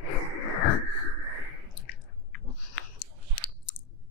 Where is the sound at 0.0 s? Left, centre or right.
Left.